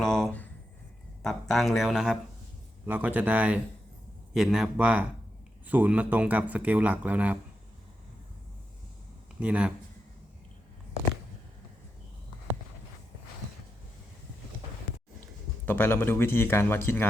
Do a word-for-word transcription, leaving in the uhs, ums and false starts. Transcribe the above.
เรา ปรับตั้งแล้วนะครับ เราก็จะได้ เห็นนะครับว่า ศูนย์มาตรงกับสเกลหลักแล้วนะครับ นี่นะครับ ต่อไปเรามาดูวิธีการวัดชิ้นงาน